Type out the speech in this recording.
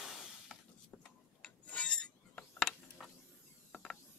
(no speech)